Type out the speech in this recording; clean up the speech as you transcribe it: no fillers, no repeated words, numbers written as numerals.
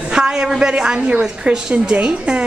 Hi everybody, I'm here with Christian Dayton.